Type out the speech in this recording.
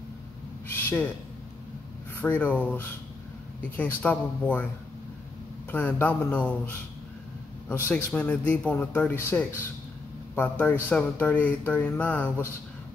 Shit. Fritos. You can't stop a boy. Playing dominoes. I'm 6 minutes deep on the 36. By 37, 38, 39. What's